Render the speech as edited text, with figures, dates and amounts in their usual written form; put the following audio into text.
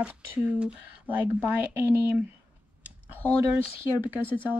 To like buy any holders here because it's all.